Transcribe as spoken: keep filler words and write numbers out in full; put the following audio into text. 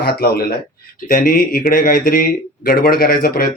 हात लावलेला आहे. त्यांनी इकडे काहीतरी गडबड करायचा प्रयत्न.